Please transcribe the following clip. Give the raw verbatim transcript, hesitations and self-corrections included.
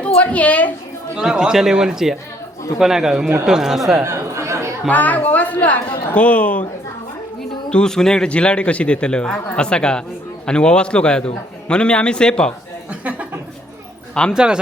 तू वर ये. ती तिच्या लेवलची आहे. तुका नाही का मोठं ना असा. काय ओवासलो आता. कोण तू सुनेकडे जिलाडे कशी देतल असा का? आणि ववासलो काय तू? म्हणून मी आम्ही सेफ आहो. आमचा कसा.